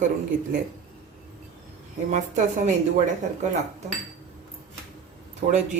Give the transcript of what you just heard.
करून घेतले. हे मस्त असं मेंदूवड्यासारखं लागतं. थोडं.